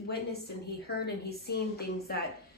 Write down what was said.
Witnessed and he heard and he's seen things that